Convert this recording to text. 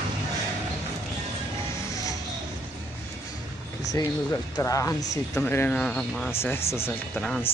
Aquí seguimos el tránsito, miren nada más, eso es el tránsito.